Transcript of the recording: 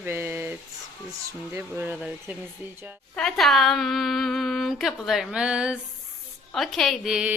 Evet, biz şimdi buraları temizleyeceğiz. Tatam! Kapılarımız okeydir.